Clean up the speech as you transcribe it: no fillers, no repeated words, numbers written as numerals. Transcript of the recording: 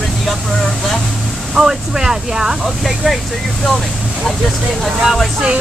In the upper left. Oh, it's red, yeah. Okay, great. So you're filming. Now I see.